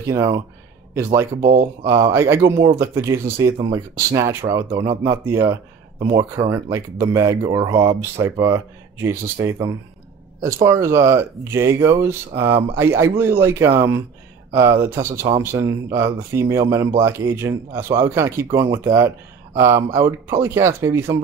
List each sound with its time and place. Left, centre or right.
0.0 s speech: centre
1.4 s speech: right
1.9 s speech: centre